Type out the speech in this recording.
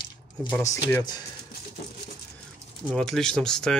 Браслет в отличном состоянии.